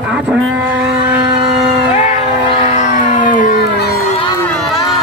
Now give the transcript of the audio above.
Aceh.